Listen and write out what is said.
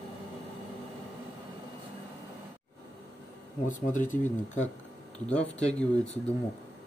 Вот смотрите, видно, как туда втягивается дымок.